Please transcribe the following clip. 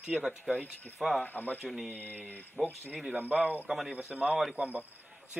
Tia katika hichi kifaa ambacho ni boksi hili la mbao, kama nilivyosema awali kwamba.